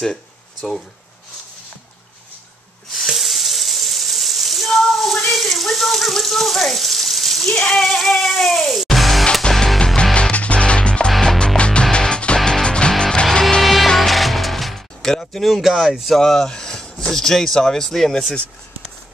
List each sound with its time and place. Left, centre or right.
0.6 s speech: centre
2.9 s a sound: centre
7.5 s a sound: centre
8.0 s music: centre
10.3 s music: left
11.1 s music: centre
13.6 s music: centre
16.2 s speech: centre